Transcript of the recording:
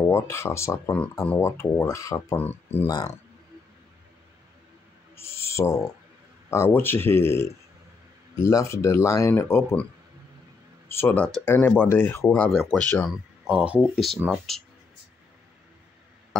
What has happened and what will happen now. So, which he left the line open so that anybody who have a question or who is not.